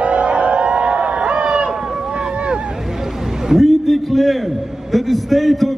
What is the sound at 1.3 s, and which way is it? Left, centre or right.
Run, right.